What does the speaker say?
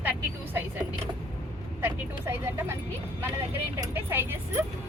32 size అండి. 32 size అంటే మనకి మన దగ్గర ఏంటంటే సైజెస్.